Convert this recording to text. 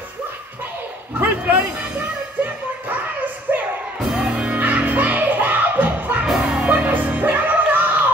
Like Caleb. Preach, lady. I got a different kind of spirit. I can't help it. But the Spirit of the Lord.